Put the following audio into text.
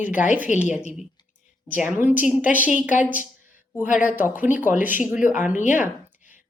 গায়ে ফেলিয়া দিবে। যেমন চিন্তা সেই কাজ। উহারা তখনই কলসিগুলো আনিয়া